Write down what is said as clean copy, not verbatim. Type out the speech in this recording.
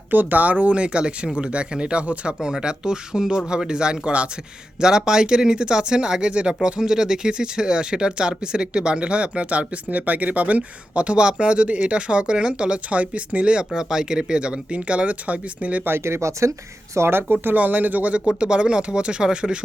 তো দারুণ এই কালেকশনগুলি দেখেন। এটা হচ্ছে আপনার ওনাটা এত সুন্দরভাবে ডিজাইন করা আছে। যারা পাইকারি নিতে চাচ্ছেন, আগে যেটা প্রথম যেটা দেখিয়েছি সেটার 4 পিসের একটি বান্ডেল হয়, আপনারা 4 পিস নিলে পাইকারি পাবেন, অথবা আপনারা যদি এটা সহকারে নেন তাহলে 6 পিস নিলেই আপনারা পাইকারি পেয়ে যাবেন। 3 কালারের 6 পিস নিলেই পাইকারি পাচ্ছেন। সো অর্ডার করতে হলে অনলাইনে যোগাযোগ করতে পারবেন, অথবা হচ্ছে সরাসরি।